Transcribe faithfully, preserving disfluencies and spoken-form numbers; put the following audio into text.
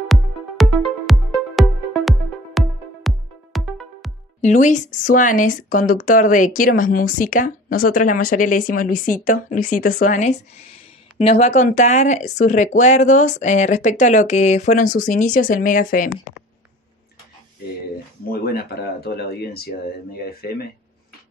Luis Suárez, conductor de Quiero Más Música, nosotros la mayoría le decimos Luisito, Luisito Suárez, nos va a contar sus recuerdos eh, respecto a lo que fueron sus inicios en Mega F M. Eh, muy buenas para toda la audiencia de Mega F M.